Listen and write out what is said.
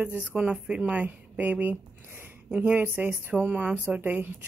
This is gonna feed my baby. And here it says 12 months, so they.